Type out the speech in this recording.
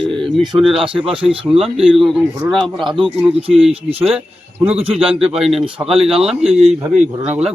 মিশনের আশেপাশেই শুনলাম যে এইরকম ঘটনা। আমরা আদৌ কোনো কিছু এই বিষয়ে কোনো কিছু জানতে পারিনি। আমি সকালে জানলাম যে এইভাবে এই ঘটনাগুলো।